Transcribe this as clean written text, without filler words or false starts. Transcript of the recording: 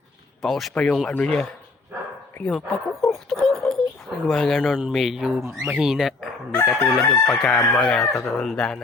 Paos pa yung ano niya. Yung pag mga ganon, medyo mahina. Hindi katulad yung pagka mga tatanda na.